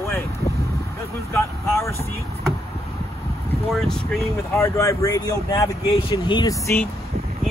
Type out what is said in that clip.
Away. This one's got the power seat, 4-inch screen with hard drive radio, navigation, heated seat.